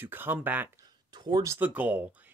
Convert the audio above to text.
To come back towards the goal.